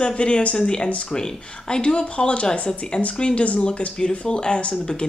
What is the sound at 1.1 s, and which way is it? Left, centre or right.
Speech, left.